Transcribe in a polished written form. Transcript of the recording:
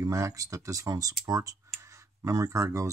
Max that this phone supports. Memory card goes